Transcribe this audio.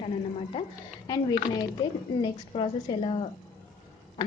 అన్నమాట. అండ్ వీటిని అయితే నెక్స్ట్ ప్రాసెస్ ఎలా.